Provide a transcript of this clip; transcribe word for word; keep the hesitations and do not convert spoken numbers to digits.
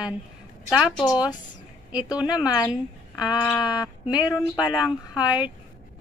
Tapos, ito naman, ah, meron palang heart.